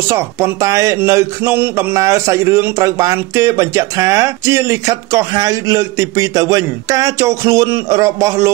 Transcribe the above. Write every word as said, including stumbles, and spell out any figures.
សោះ ប៉ុន្តែនៅក្នុងដំណើរសាច់រឿងត្រូវបានគេបញ្ជាក់ថាជាលិខិតកោះហៅលើកទីពីរទៅវិញ។ ការចូលខ្លួនរបស់លោក